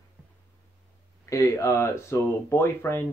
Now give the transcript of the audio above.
So boyfriend.